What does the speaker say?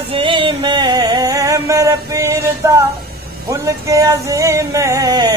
अज़ीम है, मेरे पीर दा खुल्क अज़ीम है।